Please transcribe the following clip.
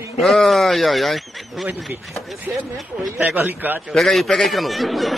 Ai, ai, ai. É doido, bicho. Pega o alicate. Pega aí, Canu.